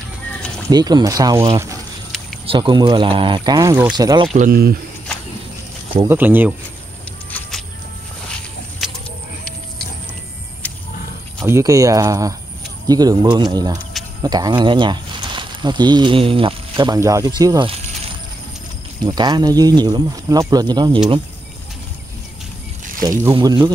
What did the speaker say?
Biết lắm mà sau cơn mưa là cá rô sẽ đó lóc lên cũng rất là nhiều. Ở dưới cái đường mương này là nó cạn rồi cả nhà, nó chỉ ngập cái bàn giò chút xíu thôi, mà cá nó dưới nhiều lắm, nó lóc lên cho nó nhiều lắm, chạy rung rinh nước.